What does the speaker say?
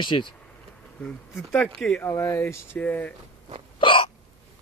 To taky, ale ještě.